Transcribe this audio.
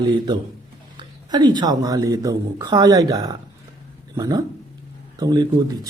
43အဲ့ဒီ6543ကိုခါရိုက်တာဒီမှာနော်349ဒီ